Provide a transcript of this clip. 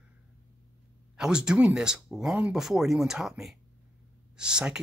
I was doing this long before anyone taught me. Psychic.